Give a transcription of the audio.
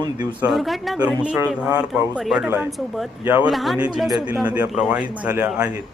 दुर्घटना दिवसात तर घडली तेव्हा तिथं मुसळधार पाऊस पडलाय. पर्यटकांसोबत लहान यावर पुणे जिल्ह्यातील मुलं सुद्धा होती अशी नद्या प्रवाहित झाल्या माहिती आहे. आहेत.